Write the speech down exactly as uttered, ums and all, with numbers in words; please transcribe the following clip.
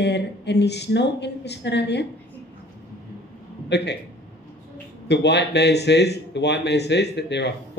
There any snow in Australia? Okay. The white man says the white man says that there are.